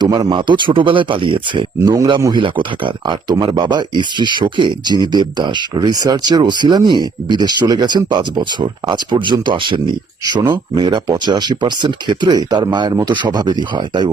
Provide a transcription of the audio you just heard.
তোমার মা তো ছোটবেলায় পালিয়েছে, নোংরা মহিলা কোথাকার। আর তোমার বাবা স্ত্রীর শোকে, যিনি দেবদাস, রিসার্চের ওসিলা নিয়ে বিদেশ চলে গেছেন 5 বছর, আজ পর্যন্ত আসেননি। শোনো, মেয়েরা 85% ক্ষেত্রে তার মায়ের মতো স্বভাবেরই হয়, তাই।